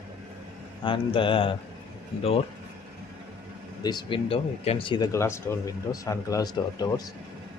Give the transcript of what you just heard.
And the door, this window, you can see the glass door windows and glass door doors.